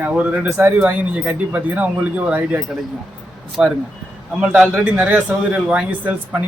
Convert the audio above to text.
ஒரு ரெண்டு சாரி வாங்கி நீங்கள் கட்டி பார்த்தீங்கன்னா உங்களுக்கே ஒரு ஐடியா கிடைக்கும். பாருங்கள், நம்மள்ட்ட ஆல்ரெடி நிறைய சகோதரிகள் வாங்கி சேல்ஸ் பண்ணி.